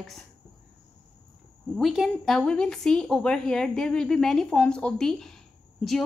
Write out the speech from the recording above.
We will see over here there will be many forms of the